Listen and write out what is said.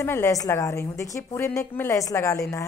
मैं लेस लगा रही हूँ। देखिए पूरे नेक में लेस लगा लेना है।